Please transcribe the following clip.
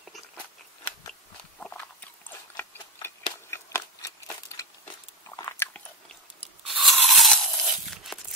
(no speech)